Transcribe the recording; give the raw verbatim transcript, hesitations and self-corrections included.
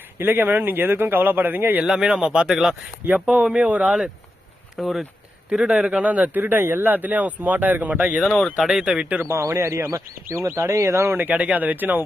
Ilakkiya madam, நீங்க எதுக்கும் கவலைப்படாதீங்க, எல்லாமே நம்ம பாத்துக்கலாம். எப்பவுமே ஒரு ஆளு ஒரு திருடன் இருக்கான்னா அந்த திருடன் எல்லாத்துலயும் அவன் ஸ்மார்ட்டா இருக்க மாட்டான். எதனா ஒரு தடயத்தை விட்டு இருப்பான் அவனே அறியாம. இவங்க தடயம் ஏதான ஒண்ணு கிடைக்கும், அதை வச்சு நம்ம.